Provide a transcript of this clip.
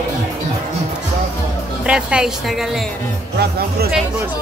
Pré-festa, galera. Dá um close, dá um close.